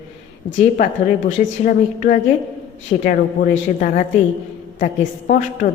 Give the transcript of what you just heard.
যে পাথরে বসেছিলাম একটু আগে, সেটার উপর এসে দাঁড়াতেই তাকে স্পষ্ট।